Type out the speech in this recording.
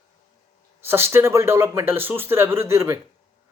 Sustainable development, ಅಲ್ಲಿ ಸುಸ್ಥಿರ ಅಭಿವೃದ್ಧಿ ಇರಬೇಕು.